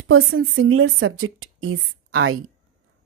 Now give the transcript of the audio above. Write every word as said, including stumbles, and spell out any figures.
Person singular subject is I.